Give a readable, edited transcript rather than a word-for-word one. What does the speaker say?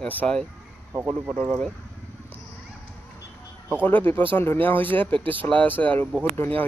SI সকলো পদৰ বাবে। সকলোৱে প্ৰিপেৰেশ্যন ধুনীয়া হৈছে, প্ৰেক্টিছ চলাই আছে আৰু বহুত ধুনীয়া।